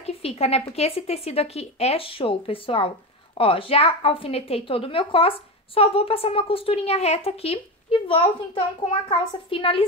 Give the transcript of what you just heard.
Que fica, né? Porque esse tecido aqui é show, pessoal. Ó, já alfinetei todo o meu cos, só vou passar uma costurinha reta aqui e volto, então, com a calça finalizada.